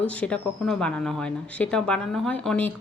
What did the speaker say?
সেটা কখনো বানানো হয় না, সেটা বানানো হয় অনেক।